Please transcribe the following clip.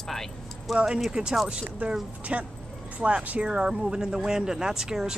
Bye. Well, and you can tell their tent flaps here are moving in the wind, and that scares